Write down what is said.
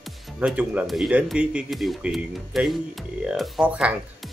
Nói chung là nghĩ đến cái điều kiện, cái khó khăn.